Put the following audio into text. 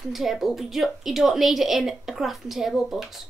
Table. You don't need it in a crafting table, but.